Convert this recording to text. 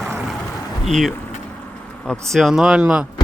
І опціонально.